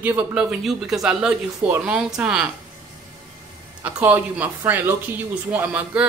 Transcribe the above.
Give up loving you because I loved you for a long time. I call you my friend. Low-key, you was wanting my girl.